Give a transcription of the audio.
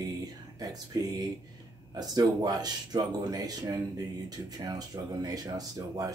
XP. I still watch Struggle Nation, the YouTube channel Struggle Nation. I still watch.